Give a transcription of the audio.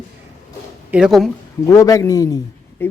এরকম grow bag নিয়ে নিই। এই।